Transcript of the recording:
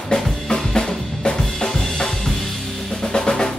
(no speech)